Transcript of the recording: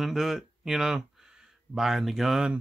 and do it, you know, buying the gun.